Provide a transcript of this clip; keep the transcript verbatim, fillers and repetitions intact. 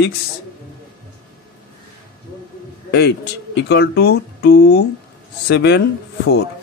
Six eight equal to two seven four.